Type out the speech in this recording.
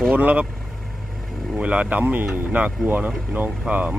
โคนแล้วครับ เวลาดำนี่น่ากลัวนะพี่น้องถ้า